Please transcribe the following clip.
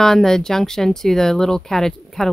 On the junction to the little Catahoula.